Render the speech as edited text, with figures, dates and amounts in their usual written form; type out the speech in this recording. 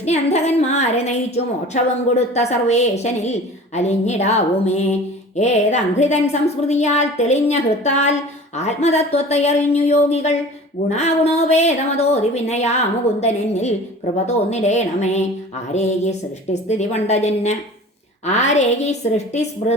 അന്ധകന്മാരെ നയിച്ചു മോക്ഷവും കൊടുത്ത സർവേശനിൽ അലിഞ്ഞിടാവുമേ. ഏതംഘ്രിതൻ സംസ്മൃതിയാൽ തെളിഞ്ഞ ഹൃത്താൽ ആത്മതത്വത്തെ അറിഞ്ഞു യോഗികൾ ഗുണാഗുണോപേതമതോതി പിന്നയാ മുകുന്ദനെന്നിൽ കൃപ തോന്നിടേണമേ. ആരേകി സൃഷ്ടിസ്ഥിതി പണ്ടജന്ന ആരേകി സൃഷ്ടി.